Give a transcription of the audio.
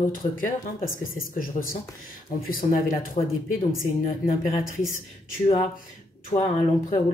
Autre cœur, hein, parce que c'est ce que je ressens. En plus, on avait la 3 d'épée, donc c'est une impératrice. Tu as, toi, hein, l'empereur ou